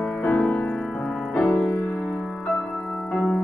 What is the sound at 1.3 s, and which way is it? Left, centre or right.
Piano, centre.